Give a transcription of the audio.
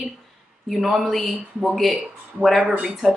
You normally will get whatever retouch.